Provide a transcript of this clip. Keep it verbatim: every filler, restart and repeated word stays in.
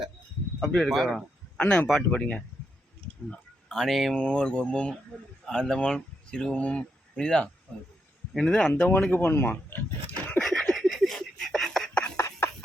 அப்படி இருக்கா? அண்ணன் பாட்டு பாடுங்க. ஆனையும் ஒரு கொம்பும் ஆந்தமான் சிறுகமும், புரியுதா? என்னது, அந்த மனுக்கு போகணுமா?